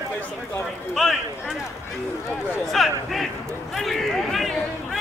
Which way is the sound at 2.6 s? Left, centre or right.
Centre.